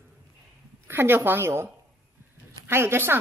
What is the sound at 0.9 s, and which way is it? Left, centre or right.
Speech, right.